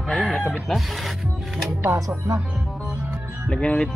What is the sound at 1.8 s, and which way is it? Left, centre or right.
Speech, right.